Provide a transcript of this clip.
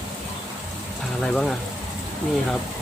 ทานอะไรบ้างอ่ะ นี่ครับ